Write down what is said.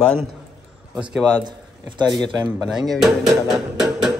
बंद, उसके बाद इफ्तारी के टाइम बनाएंगे वीडियो इंशाल्लाह।